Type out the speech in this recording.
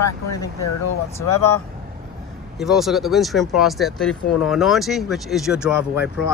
Or anything there at all whatsoever. You've also got the windscreen priced at $34,990, which is your drive away price.